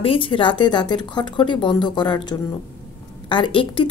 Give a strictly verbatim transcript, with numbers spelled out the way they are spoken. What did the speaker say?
তাবিজ রাতে দাঁতের খটখটি বন্ধ করার জন্য। আর একটি।